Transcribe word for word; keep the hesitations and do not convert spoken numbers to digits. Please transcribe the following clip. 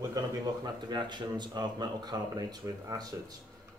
We're going to be looking at the reactions of metal carbonates with acids.